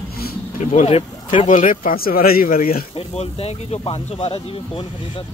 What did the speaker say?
फिर बोल रहे 512 GB भर गया। फिर बोलते हैं कि जो 512 GB phone खरीदा।